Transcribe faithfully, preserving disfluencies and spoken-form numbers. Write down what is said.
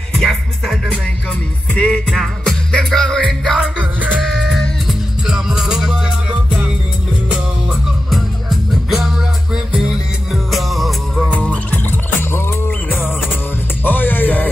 Yes, me said the man come in state now. Them going down the drain. Glam rock, I go feeling the road. Glam rock, we feeling the road. Oh Lord. Oh yeah, yeah.